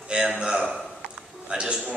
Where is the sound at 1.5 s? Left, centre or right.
Right.